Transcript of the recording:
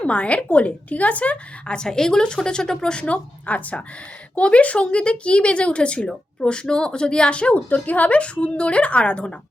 মায়ের কোলে। ঠিক আছে। আচ্ছা, এইগুলো ছোট ছোট প্রশ্ন। আচ্ছা, কবির সঙ্গীতে কি বেজে উঠেছিল? প্রশ্ন যদি আসে উত্তর কি হবে? সুন্দরের আরাধনা।